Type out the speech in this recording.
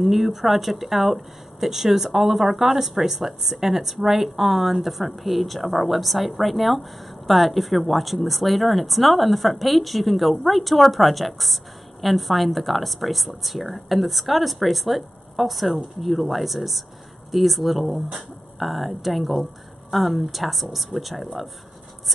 New project out that shows all of our goddess bracelets, and it's right on the front page of our website right now. But if you're watching this later and it's not on the front page, you can go right to our projects and find the goddess bracelets here. And this goddess bracelet also utilizes these little dangle tassels, which I love.